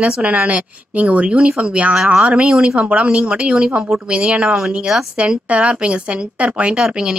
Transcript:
என்ன சொன்னேன் நான்? நீங்கள் ஒரு யூனிஃபார்ம், யாருமே யூனிஃபார்ம் போடாமல் நீங்கள் மட்டும் யூனிஃபார்ம் போட்டு போயிருந்தீங்க என்ன வாங்க, நீங்கள் தான் சென்டராக இருப்பீங்க, சென்டர் பாயிண்ட்டாக இருப்பீங்க.